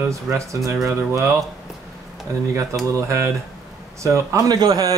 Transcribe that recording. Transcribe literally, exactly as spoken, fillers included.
Those rest in there rather well. And then you got the little head. So I'm gonna go ahead.